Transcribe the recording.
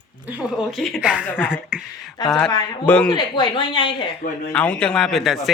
โอเค ตามสบาย ตามสบายนะ เบิ่ง โอ้ คือได้กล้วยหน่วยใหญ่แท้ กล้วยหน่วย เอาจังว่าเป็นตาแซ